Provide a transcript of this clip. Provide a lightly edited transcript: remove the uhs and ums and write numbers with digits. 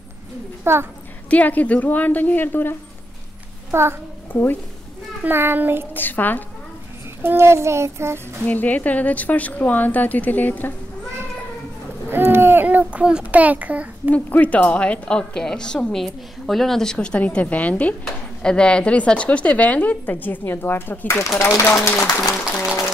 Po. Ti a ke dhuruar ndonjëherë dhuratë? Po. Kujt? Mamit. Çfarë? Një letër. Një letër edhe çfarë shkruante aty te letra? Nuk më tek. Nuk kujtohet. Okej, shumë mirë. Aulona do shkosh tani te vendi. Edhe derisa të shkosh te vendi, të gjithë një duartrokitje për Aulonën e bukur.